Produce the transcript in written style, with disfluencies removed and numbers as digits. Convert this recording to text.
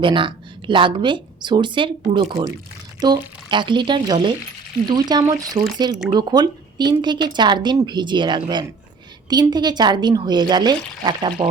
না, লাগবে সর্ষের গুঁড়ো খোল। তো 1 লিটার জলে 2 চামচ সর্ষের গুঁড়ো খোল 3 থেকে 4 দিন ভিজিয়ে রাখবেন। 3 থেকে 4 দিন হয়ে গেলে একটা বড়